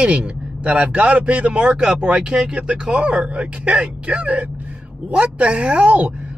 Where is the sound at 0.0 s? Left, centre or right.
Right.